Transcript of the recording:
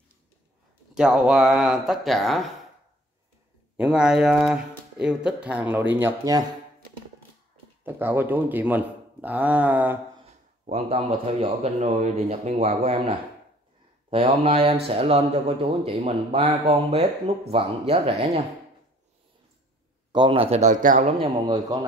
Chào tất cả những ai yêu thích hàng nội địa Nhật nha. Tất cả cô chú anh chị mình đã quan tâm và theo dõi kênh nội địa Nhật Biên Hòa của em nè. Thì hôm nay em sẽ lên cho cô chú anh chị mình ba con bếp nút vặn giá rẻ nha. Con này thì đời cao lắm nha mọi người, con